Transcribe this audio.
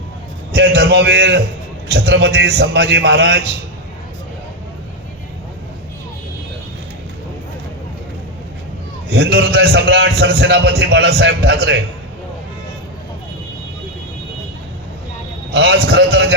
ते धर्मवीर छत्रपती संभाजी महाराज, हिंदू हृदय सम्राट सरसेनापती बाळासाहेब ठाकरे. आज खरं तर.